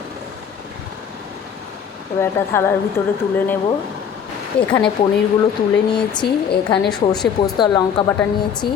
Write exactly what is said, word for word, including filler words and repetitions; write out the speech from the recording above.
এবার একটা থালার ভিতরে তুলে নেব। এখানে পনিরগুলো তুলে নিয়েছি। এখানে সর্ষে পোস্ত আর লঙ্কা বাটা নিয়েছি।